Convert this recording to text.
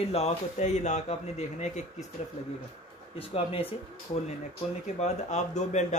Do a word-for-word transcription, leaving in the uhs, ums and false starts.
Lock होता है, ये लॉक आपने देखना है कि किस तरफ लगेगा। इसको आपने ऐसे खोल लेना है। खोलने के बाद आप दो बेल्ट।